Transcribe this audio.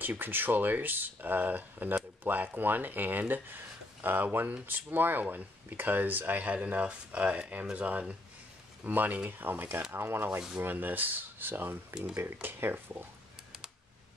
Controllers, another black one, and one Super Mario one, because I had enough Amazon money. Oh my god, I don't want to like ruin this, so I'm being very careful.